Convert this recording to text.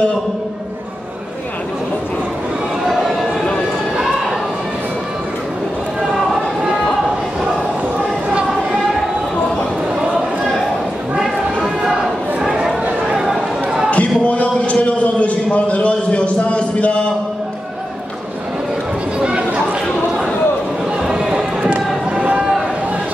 김호영, 이철영 선수 지금 바로 내려와 주세요. 시상하겠습니다.